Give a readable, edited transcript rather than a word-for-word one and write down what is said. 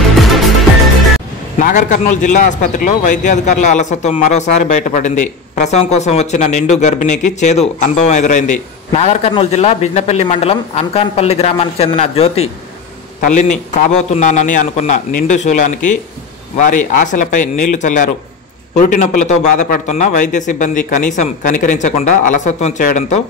నాగర్ కర్నూలు జిల్లా ఆసుపత్రిలో వైద్యాధికారుల అలసత్వం మరోసారి బయటపడింది. ప్రసవం కోసం వచ్చిన నిండు గర్భిణికి చేదు అనుభవం ఎదురైంది. నాగర్ కర్నూలు జిల్లా బిజినపల్లి మండలం అన్కాన్పల్లి గ్రామానికి చెందిన జ్యోతి తల్లిని కాబోతున్నానని అనుకున్న నిండు శూలానికి వారి ఆశలపై నీళ్లు చల్లారు. పురిటి నొప్పులతో బాధపడుతున్న వైద్య సిబ్బంది కనీసం కనికరించకుండా అలసత్వం చేయడంతో